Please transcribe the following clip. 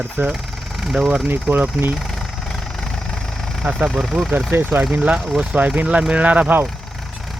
खर्च, डवरणी, कोळपणी असा भरपूर खर्च आहे सोयाबीनला व सोयाबीनला मिळणारा भाव.